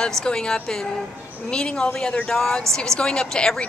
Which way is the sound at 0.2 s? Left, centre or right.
Centre.